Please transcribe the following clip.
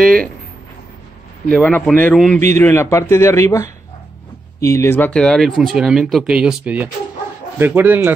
Le van a poner un vidrio en la parte de arriba y les va a quedar el funcionamiento que ellos pedían. Recuerden, la